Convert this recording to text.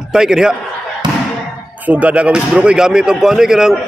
Tay kaniya. Sugad ka Westbrook oy, gamit og kuan kanang.